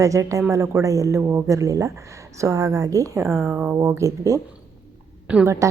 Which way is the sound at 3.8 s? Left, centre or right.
Right.